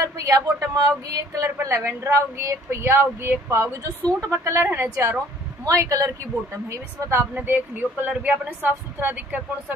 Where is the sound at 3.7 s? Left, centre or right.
Right.